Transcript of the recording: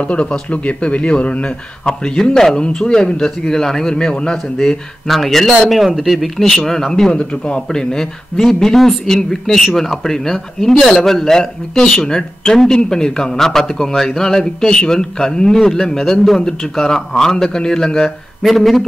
படத்தோட first look எப்போ வெளியே வரும்னு. அப்படி இருந்தாலும் சூர்யாவின் ரசிகர்கள் அனைவருமே ஒன்றா சேர்ந்து நாங்கள் எல்லாருமே வந்துட்டு விக்னேஷ் சிவனை நம்பி வந்துட்டு இருக்கோம் அப்படின்னு we believes in Vignesh Shivan அப்படின்னு இந்தியா லெவலில் விக்னேஷ் சிவனை ட்ரெண்டிங் பண்ணியிருக்காங்கன்னா பார்த்துக்கோங்க. இதனால விக்னேஷ் சிவன் கண்ணீர்ல மிதந்து வந்துட்டு இருக்காராம், ஆனந்த கண்ணீர்லங்க. மேலும் இது.